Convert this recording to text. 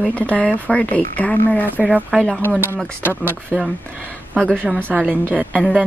Wait na tayo for the camera. Pero kailangan ko muna mag-stop mag-film bago siya masalin dyan. And then,